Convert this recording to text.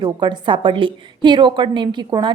रोकड सापडली. ही रोकड नेमकी कोणा?